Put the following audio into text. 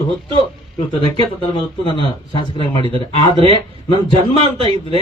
ಹೊತ್ತು ಇವತ್ತು ರೆಕ್ಕೆ ತಲೆ ಮೇಲೆ ಹೊತ್ತು ನನ್ನ ಶಾಸಕರಾಗಿ ಮಾಡಿದ್ದಾರೆ. ಆದ್ರೆ ನನ್ನ ಜನ್ಮ ಅಂತ ಇದ್ರೆ.